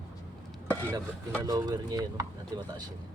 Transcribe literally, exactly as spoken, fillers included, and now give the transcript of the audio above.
Pina, pinalower niya yun, no? Dati mataas yun.